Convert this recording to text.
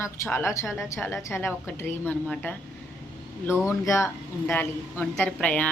నాకు చాలా చాలా చాలా చాలా ఒక డ్రీమ్ అనమాట. లోన్గా ఉండాలి, ఒంటరి ప్రయాణం.